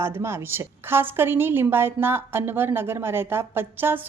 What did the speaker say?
વિવાદમાં આવી છે. ખાસ કરીને લિંબાયતના અનવરનગરમાં રહેતા 50